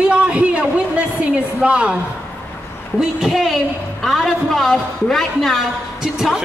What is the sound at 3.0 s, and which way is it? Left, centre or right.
A man's voice, centre.